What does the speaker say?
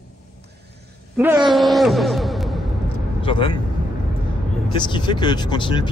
Jordan, qu'est-ce qui fait que tu continues le